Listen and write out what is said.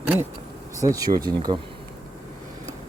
І все чотенько.